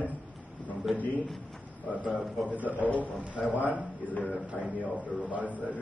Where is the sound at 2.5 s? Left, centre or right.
Right.